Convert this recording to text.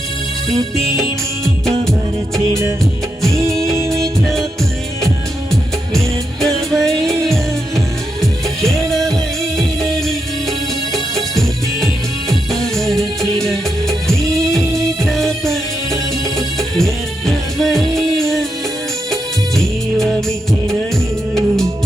స్తుతింపమరచిన జీవిత పయనము వ్యర్థమయ్యా. క్షణమైన నిన్ను స్తుతింపమరచిన జీవిత పయనము వ్యర్థమయ్యా. జీవమిచ్చిన నిన్ను.